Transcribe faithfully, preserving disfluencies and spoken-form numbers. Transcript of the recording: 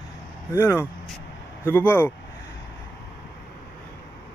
Ayan oh. Sa baba oh.